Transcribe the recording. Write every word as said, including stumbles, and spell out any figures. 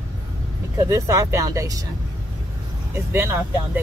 Because it's our foundation. It's been our foundation.